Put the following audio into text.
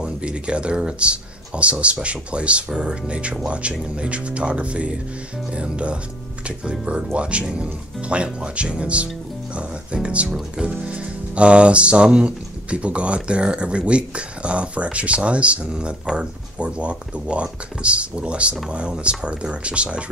And be together. It's also a special place for nature watching and nature photography, and particularly bird watching and plant watching. I think it's really good. Some people go out there every week for exercise, and that boardwalk, the walk is a little less than a mile, and it's part of their exercise.